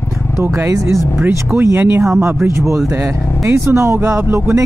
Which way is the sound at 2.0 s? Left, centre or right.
Right.